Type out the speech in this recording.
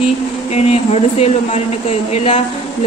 એણે હડસેલો મારીને કહ્યું, "એલા.